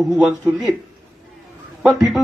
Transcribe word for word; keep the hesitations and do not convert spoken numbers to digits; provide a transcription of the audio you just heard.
Who wants to lead. But people.